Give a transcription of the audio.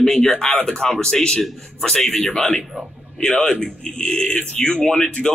Mean you're out of the conversation for saving your money, bro. You know, if you wanted to go